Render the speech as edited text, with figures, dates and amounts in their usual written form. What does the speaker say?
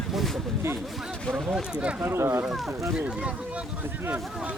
Барановський. Здоров'я.